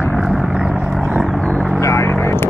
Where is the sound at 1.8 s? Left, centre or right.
Left.